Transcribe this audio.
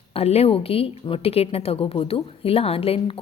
ಅಲ್ಲೇ ಹೋಗಿ ಟಿಕೆಟ್ನ ತಗೋಬೋದು, ಇಲ್ಲ ಆನ್ಲೈನ್.